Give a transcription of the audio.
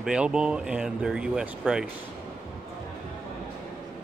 Available and their US price.